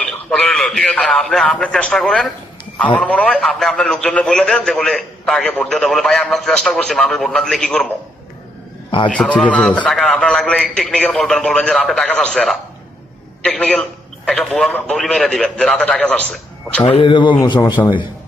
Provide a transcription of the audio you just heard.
কথা রইলো, ঠিক আছে। আর আপনি আপনি চেষ্টা করেন, আমার মনে হয় আপনি আপনার লোকজনকে বলে দেন যে বলে তাকে ভোট দিতে, বলে ভাই আমরা চেষ্টা করছি, মানুষ ভোট না দিলে কি করবো? আর ওরা আচ্ছা ঠিক আছে। রাতে টাকা আপনার লাগলে টেকনিক্যাল বলবেন, বলবেন যে রাতে টাকা ছাড়ছে এরা, টেকনিক্যাল একটা বলি মেরে দিবেন যে রাতে টাকা ছাড়ছে। হ্যাঁ, এটা বলবো, সমস্যা নেই।